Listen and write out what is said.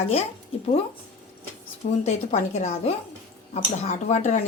అలాగే ఇప్పుడు స్పూన్తో అయితే పనికిరాదు. అప్పుడు హాట్ వాటర్.